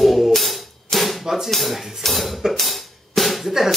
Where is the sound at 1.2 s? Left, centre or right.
Centre.